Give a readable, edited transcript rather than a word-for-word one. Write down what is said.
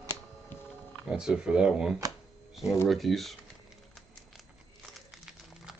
That's it for that one. There's no rookies.